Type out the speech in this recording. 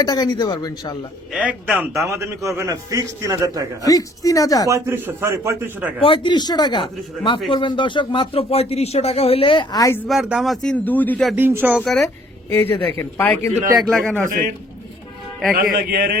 টাকা নিতে পারবেন ইনশাল্লাহ। একদম দামাদামি করবে না, ফিক্স 3000 টাকা। ফিক্স 3000। 3500, সরি, 3500 টাকা। 3500 টাকা। 3500 টাকা, fixed। মাফ করবেন দর্শক, মাত্র 3500 টাকা হইলে আইসবার দামাসিন দুইটা ডিম সহকারে। এই যে দেখেন, পায়ে কিন্তু ট্যাগ লাগানো আছে। একে গিয়ারে।